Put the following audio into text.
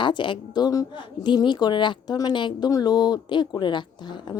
একদম ধিমি করে রাখতে হয়, মানে একদম লোতে করে রাখতে হয়। আমি।